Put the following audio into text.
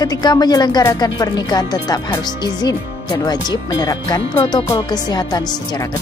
Ketika menyelenggarakan pernikahan tetap harus izin dan wajib menerapkan protokol kesehatan secara ketat.